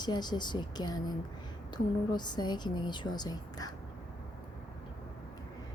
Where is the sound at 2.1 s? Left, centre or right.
Centre.